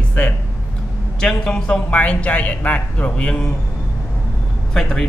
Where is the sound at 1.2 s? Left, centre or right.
Centre.